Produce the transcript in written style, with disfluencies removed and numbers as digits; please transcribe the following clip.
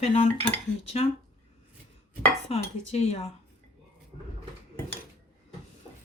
Falan atmayacağım. Sadece yağ.